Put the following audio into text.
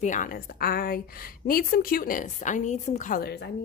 Be honest, I need some cuteness. I need some colors. I need